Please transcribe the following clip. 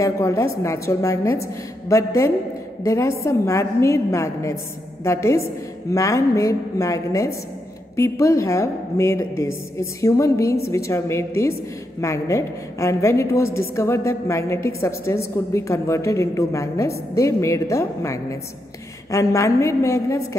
Are called as natural magnets. But then there are some man-made magnets, that is man-made magnets. People have made this. It's human beings which have made this magnet, and when it was discovered that magnetic substance could be converted into magnets, they made the magnets. And man-made magnets